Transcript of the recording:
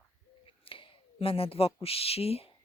У мене два кущі.